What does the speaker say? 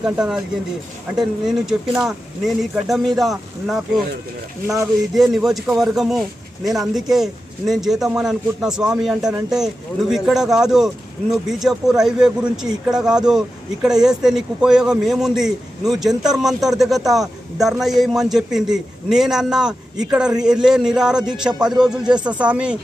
కంటే అడిగింది. అంటే నేను చెప్పిన, నేను ఈ గడ్డ మీద నాకు ఇదే నియోజకవర్గము, నేను అందుకే నేను చేద్దామని అనుకుంటున్నా స్వామి అంటానంటే, నువ్వు ఇక్కడ కాదు, నువ్వు బీజాపూర్ హైవే గురించి ఇక్కడ కాదు, ఇక్కడ వేస్తే నీకు ఉపయోగం ఏముంది, నువ్వు జంతర్ మంతర్ దగ్గర ధర్నా చేయమని చెప్పింది. నేనన్నా ఇక్కడ రిలే నిరాహార దీక్ష 10 రోజులు చేస్తా స్వామి.